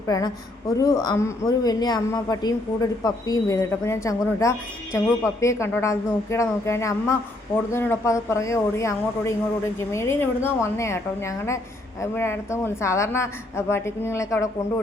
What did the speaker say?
ാണ് ഒരു വലിയ അമ്മ പട്ടിയും കൂടെ ഒരു പപ്പിയും വരുന്നത് കേട്ടോ. അപ്പോൾ ഞാൻ ചങ്കുനോട്ടാ, ചങ്കു പപ്പിയെ കണ്ടോടാ, അത് നോക്കിയടാ നോക്കിയാ. അതിന്റെ അമ്മ ഓടുന്നതിനോടൊപ്പം അത് പുറകെ ഓടുകയും അങ്ങോട്ട് ഓടുകയും ഇങ്ങോട്ട് ഓടുകയും ചെയ്യും. മേളിൽ നിന്ന് എവിടുന്നോ വന്നേ കേട്ടോ. ഞങ്ങളുടെ ഇവിടെ അടുത്തൊന്നുമില്ല. സാധാരണ പട്ടിക്കുഞ്ഞുങ്ങളെയൊക്കെ അവിടെ കൊണ്ടു.